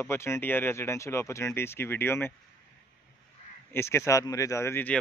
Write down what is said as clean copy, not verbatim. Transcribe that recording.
Opportunity या residential opportunities की video में। इसके साथ मुझे इजाज़त दीजिए।